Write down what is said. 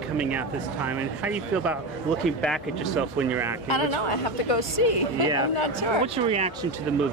Coming out this time, and how do you feel about looking back at yourself when you're acting? I don't know. I have to go see. Yeah. I'm not sure. What's your reaction to the movie?